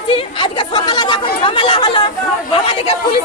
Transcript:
আজকে সকালে যখন ঝামেলা হলো, আমাদেরকে পুলিশ।